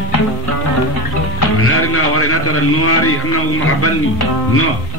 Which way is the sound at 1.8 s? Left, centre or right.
Left.